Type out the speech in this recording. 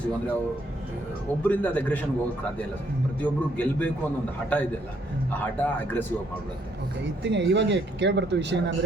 ಅಂದರೆ ಒಬ್ಬರಿಂದ ಅದು ಅಗ್ರೆಷನ್ಗೆ ಹೋಗೋಕೆ ಸಾಧ್ಯ ಇಲ್ಲ ಸರ್. ಪ್ರತಿಯೊಬ್ಬರು ಗೆಲ್ಲಬೇಕು ಅನ್ನೋ ಒಂದು ಹಠ ಇದೆಯಲ್ಲ, ಆ ಹಠ ಅಗ್ರೆಸಿವ್ ಆಗಿ ಮಾಡ್ಬಿಡುತ್ತೆ. ಓಕೆ, ಇತ್ತಿನ ಇವಾಗ ಕೇಳ್ಬರ್ತು ವಿಷಯ ಏನಂದರೆ.